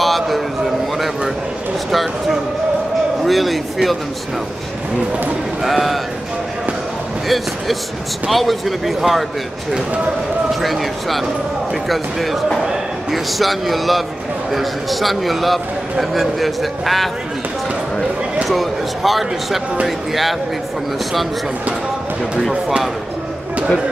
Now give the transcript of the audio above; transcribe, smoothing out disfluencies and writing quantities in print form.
Fathers and whatever start to really feel themselves. It's always going to be hard to train your son because there's your son you love, there's your son you love, and then there's the athlete. Right. So it's hard to separate the athlete from the son sometimes for fathers.